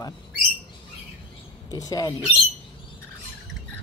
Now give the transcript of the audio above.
Keshaandika.